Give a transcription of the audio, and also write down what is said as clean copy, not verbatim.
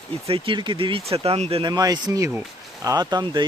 І це тільки дивіться там, де немає снігу, а там, де